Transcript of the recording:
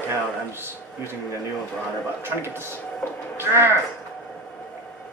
Account. I'm just using the new one for Hunter, but I'm trying to get this.